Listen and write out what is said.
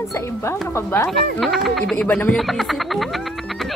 Sa iba, ano ka ba? Iba-iba naman yung isip mo.